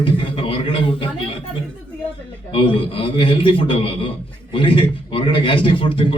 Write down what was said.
ಹೊರಗಡೆ ಊಟ ಇಲ್ಲ. ಹೌದು, ಅಂದ್ರೆ ಹೆಲ್ತಿ ಫುಡ್ ಅಲ್ವಾ ಅದು? ಬರೀ ಹೊರಗಡೆ ಗ್ಯಾಸ್ಟ್ರಿಕ್ ಫುಡ್ ತಿನ್ಕೊಂಡು.